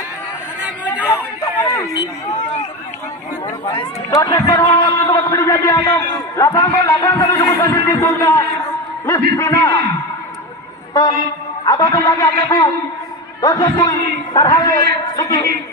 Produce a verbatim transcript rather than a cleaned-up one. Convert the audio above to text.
ଦର୍ଶକ ଲାଫାଙ୍ଗ ଲାଫାଙ୍ଗ। ମିସ୍ ସିନା। ତ ଆବାଦ ଲାଗି ଆପଣଙ୍କୁ ଦର୍ଶକ ସାରହାରେ।